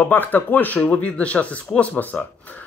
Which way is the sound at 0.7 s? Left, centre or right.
Left.